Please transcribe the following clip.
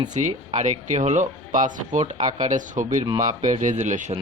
ইঞ্চি, আর একটি হলো পাসপোর্ট আকারের ছবির মাপের রেজুলেশন।